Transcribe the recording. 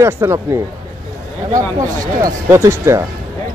আসছেন আপনি? 25টা।